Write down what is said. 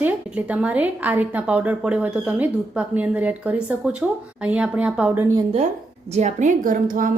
એટલે તમારે આ રીતના પાવડર પડ્યો હોય તો તમે દૂધપાકની અંદર એડ કરી શકો છો. અહીંયા આપણે આ પાવડરની અંદર જે આપણે ગરમ થવા